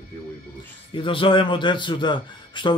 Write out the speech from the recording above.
Bilo i budućnosti. I da zovemo decu da što